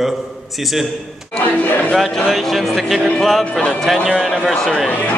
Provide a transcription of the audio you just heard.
See you soon. Congratulations to Kicker Club for their 10-year anniversary.